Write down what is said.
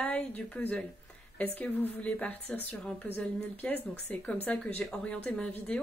Du puzzle. Est-ce que vous voulez partir sur un puzzle 1000 pièces? Donc c'est comme ça que j'ai orienté ma vidéo.